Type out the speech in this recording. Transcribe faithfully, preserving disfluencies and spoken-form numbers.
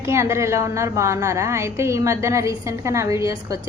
అందరు ఎలా ఉన్నారు? బాగున్నారా? అయితే ఈ మధ్యన రీసెంట్గా నా వీడియోస్కి వచ్చి.